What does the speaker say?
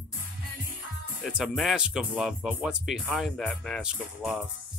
It's a mask of love, but what's behind that mask of love?